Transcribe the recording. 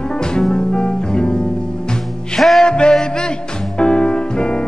Hey, baby.